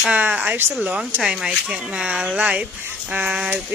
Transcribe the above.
It's a long time I came live.